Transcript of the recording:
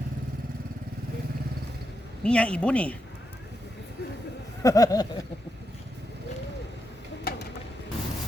มีหยังอีกบุนี่